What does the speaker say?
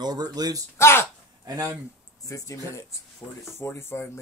Norbert lives. Ah! And I'm 50 minutes, 40, 45 minutes.